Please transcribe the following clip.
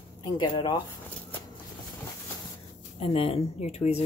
and get it off. And then your tweezers.